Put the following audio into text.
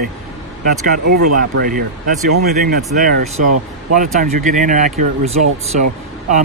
That's got overlap right here. That's the only thing that's there. So a lot of times you get inaccurate results. So